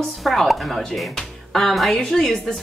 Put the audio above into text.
Sprout emoji. I usually use this